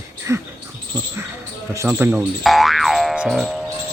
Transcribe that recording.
ప్రశాంతంగా ఉంది సార్.